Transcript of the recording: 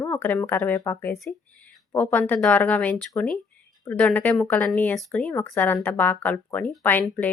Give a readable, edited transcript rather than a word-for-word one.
ఒక రెమ్మ కరివేపాకు వేసి పోపు అంతా దోరగా వేయించుకుని ఇప్పుడు దొండకాయ ముక్కలన్నీ వేసుకుని ఒకసారి అంతా బాగా కలుపుకొని పైన ప్లేట్.